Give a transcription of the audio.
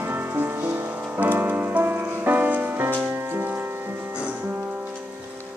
(no speech)